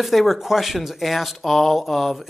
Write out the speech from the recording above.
If they were questions asked all of